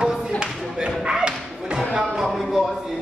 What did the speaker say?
Fu linga kwa mwikosi.